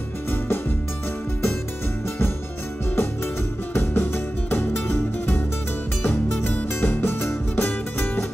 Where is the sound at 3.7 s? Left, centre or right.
Left.